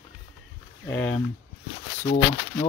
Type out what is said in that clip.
Så nu